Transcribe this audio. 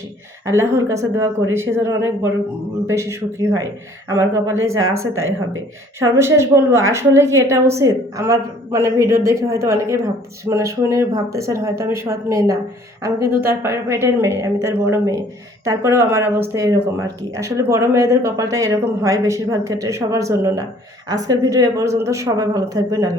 আল্লাহর কাছে দোয়া করি সে যেন অনেক বড় বেশি সুখী হয়। আমার কপালে যা আছে তাই হবে। সর্বশেষ বলবো, আসলে কি এটা উচিত? আমার মানে ভিডিও দেখে হয়তো অনেকেই ভাবতেছে, মানে শুনে ভাবতেছেন হয়তো আমি সৎ মেয়ে না, আমি কিন্তু তার পেটের মেয়ে, আমি তার বড় মেয়ে, তারপরেও আমার অবস্থা এরকম আর কি। আসলে বড় মেয়েদের কপালটা এরকম হয় বেশিরভাগ ক্ষেত্রে, সবার জন্য না। আজকের ভিডিও এ পর্যন্ত, সবাই ভালো থাকবেন। আল্লাহ।